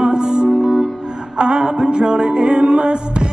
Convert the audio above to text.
I've been drowning in my.